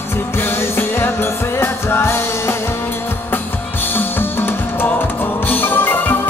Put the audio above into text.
ที่เคยเสียตัวเสียใจ โอ้โอ้